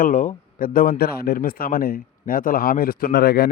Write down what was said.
పెద్ద వంతెన నిర్మిస్తామని నేతలు హామీలు ఇస్తున్నారే కానీ.